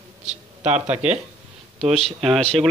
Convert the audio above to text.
তার থাকে, তো সেগুলো।